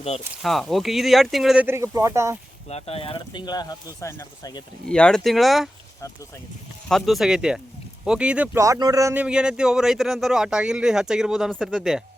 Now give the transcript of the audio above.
ಅದಾವ್ರಿ. ಹಾಂ, ಓಕೆ. ಇದು 2 ತಿಂಗಳದೈತ್ರಿ ಈಗ ಪ್ಲಾಟ? ಪ್ಲಾಟ 2 ತಿಂಗಳ 10 ದಿವಸ, 12 ದಿವಸ ಆಗೈತ್ರಿ. 2 ತಿಂಗಳ 10 ದಿವಸ ಆಗೈತ್ರಿ. 10 ದಿವಸ ಆಗೈತಿ. ಓಕೆ, ಇದು ಪ್ಲಾಟ್ ನೋಡ್ರೆ ನಿಮ್ಗೆ ಏನೈತಿ, ಒಬ್ಬ ರೈತರು ಅಂತಾರು ಅಟ್ ಆಗಿಲ್ರಿ, ಹೆಚ್ಚಾಗಿರ್ಬೋದು ಅನಿಸ್ತಿರ್ತೈತಿ.